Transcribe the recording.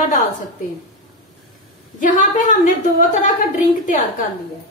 डाल सकते हैं। यहाँ पे हमने दो तरह का ड्रिंक तैयार कर लिया।